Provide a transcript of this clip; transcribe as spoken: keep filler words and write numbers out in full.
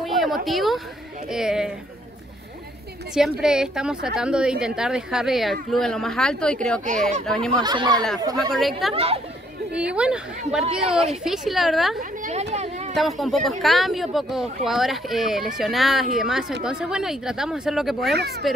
Muy emotivo. Eh, siempre estamos tratando de intentar dejar al club en lo más alto y creo que lo venimos haciendo de la forma correcta. Y bueno, un partido difícil, la verdad. Estamos con pocos cambios, pocas jugadoras eh, lesionadas y demás. Entonces, bueno, y tratamos de hacer lo que podemos, pero...